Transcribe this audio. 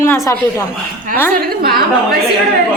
சாப்பிட்டுட்டோம். மாமா.